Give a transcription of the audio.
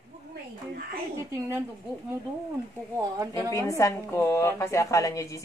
Huwag maingay. Titingnan dugo mo doon. Kukuhaan ka Yung ng pinsan ko, kasi akala niya GC.